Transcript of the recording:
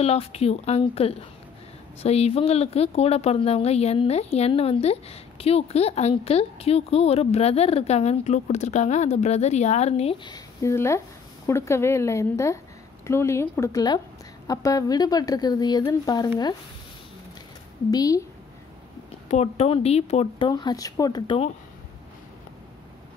Of Q, uncle. So இவங்களுக்கு கூட பிறந்தவங்க என்னு. என்னு வந்து கியூக்கு அங்கிள். கியூக்கு ஒரு பிரதர் இருக்காங்கன்னு க்ளூ கொடுத்துருக்காங்க. அந்த பிரதர் யாருன்னே இதில் கொடுக்கவே இல்லை, எந்த க்ளூலையும் கொடுக்கல. அப்போ விடுபட்டிருக்கிறது எதுன்னு பாருங்கள். பி போட்டோம், டி போட்டோம், ஹச் போட்டுட்டோம்.